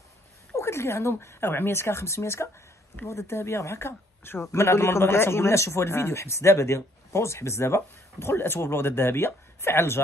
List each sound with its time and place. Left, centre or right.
0.6 s a woman's voice: left